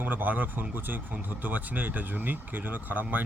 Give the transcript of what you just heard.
তোমরা বারবার ফোন করছো, আমি ফোন ধরতে পারছি না, এটার জন্যই কেউ যেন খারাপ মাইন্ড।